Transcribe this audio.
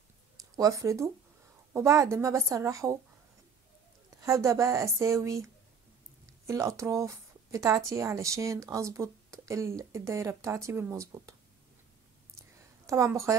وافرده، وبعد ما بسرحه هبدأ بقى اساوي الأطراف بتاعتي علشان اظبط الدايرة بتاعتي بالمظبوط. طبعا بخيط.